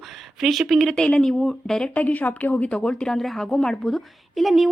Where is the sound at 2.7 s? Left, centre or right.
Centre.